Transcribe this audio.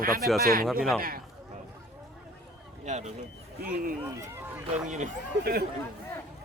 กับเสือสมครับพี่น้อง ยากดอกลูก เบิ่งอยู่นี่